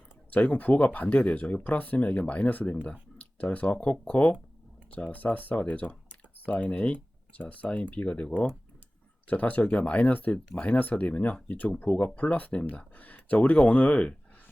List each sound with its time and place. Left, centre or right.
0.3 s speech: left
10.3 s speech: left
10.8 s speech: left